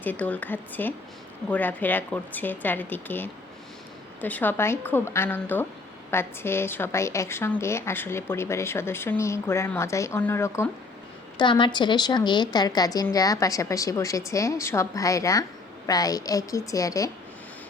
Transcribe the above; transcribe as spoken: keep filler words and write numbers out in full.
যে দোল খাচ্ছে, ঘোরাফেরা করছে চারিদিকে। তো সবাই খুব আনন্দ পাচ্ছে, সবাই একসঙ্গে। আসলে পরিবারের সদস্য নিয়ে ঘোরার মজাই অন্যরকম। তো আমার ছেলের সঙ্গে তার কাজিনরা পাশাপাশি বসেছে, সব ভাইরা প্রায় একই চেয়ারে।